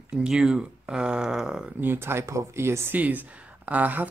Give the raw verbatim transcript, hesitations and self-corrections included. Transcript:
new, uh, new type of E S Cs, I have